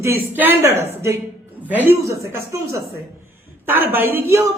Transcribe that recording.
যে স্ট্যান্ডার্ড আছে, যে ভ্যালিউজ আছে, কাস্টমস আছে, তার বাইরে গিয়েও।